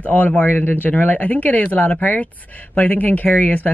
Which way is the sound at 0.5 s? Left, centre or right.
Left.